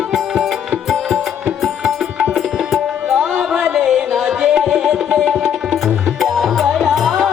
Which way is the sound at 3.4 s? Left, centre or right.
Centre.